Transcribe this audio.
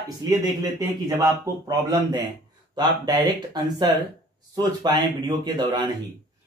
इसलिए देख लेते हैं कि जब आपको प्रॉब्लम दें तो आप डायरेक्ट आंसर सोच पाए वीडियो के दौरान ही।